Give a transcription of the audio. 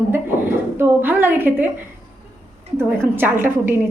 মধ্যে, তো ভালো লাগে খেতে। তো এখন চালটা ফুটিয়ে নিচ্ছি।